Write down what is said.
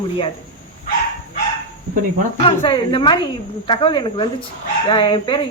முடியாது. இப்போ நீ பணம் ஆமாங்க சார், இந்த மாதிரி தகவல் எனக்கு வந்துச்சு. என் பேரை.